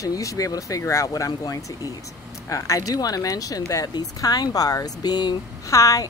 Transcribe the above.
You should be able to figure out what I'm going to eat. I do want to mention that these Kind bars, being high